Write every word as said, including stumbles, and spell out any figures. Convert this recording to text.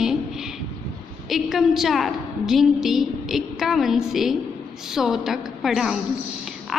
एकम चार गिनती इक्यावन से सौ तक पढ़ाऊंगी।